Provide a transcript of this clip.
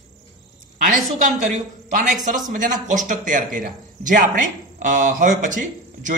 આણે શું કામ કર્યું? તો આને એક સરસ મજાના કોષ્ટક તૈયાર કર્યા, જે આપણે હવે પછી જોઈ.